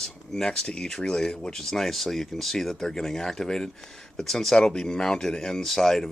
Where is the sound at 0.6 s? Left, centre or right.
Left; by 6.1 s centre.